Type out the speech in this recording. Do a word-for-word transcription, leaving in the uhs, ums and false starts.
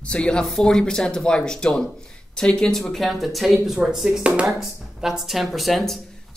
So you'll have forty percent of Irish done. Take into account that tape is worth sixty marks, that's ten percent.